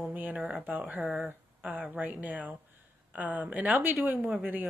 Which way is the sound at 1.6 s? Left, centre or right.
Right.